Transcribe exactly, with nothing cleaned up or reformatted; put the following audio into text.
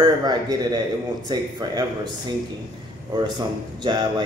Wherever I get it at, it won't take forever sinking or some job like.